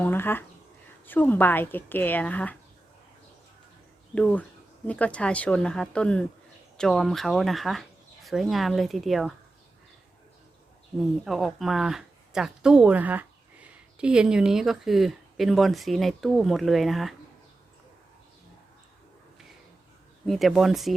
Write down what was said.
นะคะ ช่วงบ่ายแก่ๆนะคะ ดูนี่ก็ชายชนนะคะ ต้นจอมเขานะคะ สวยงามเลยทีเดียว นี่เอาออกมาจากตู้นะคะ ที่เห็นอยู่นี้ก็คือเป็นบอนสีในตู้หมดเลยนะคะ มีแต่บอนสี